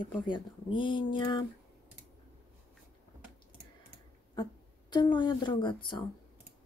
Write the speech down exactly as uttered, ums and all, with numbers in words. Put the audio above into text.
Powiadomienia. A ty, moja droga, co?